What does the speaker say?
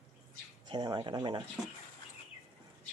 ใส่หน่อยก็ได้ไหมนะ